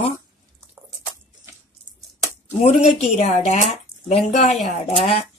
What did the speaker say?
முருங்கைக்கீரை அடை, வெங்காய அடை.